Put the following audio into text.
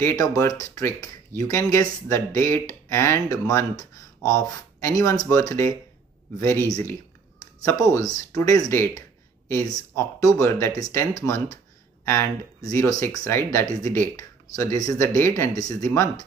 Date of birth trick. You can guess the date and month of anyone's birthday very easily. Suppose today's date is October, that is 10th month, and 06, right? That is the date. So this is the date and this is the month.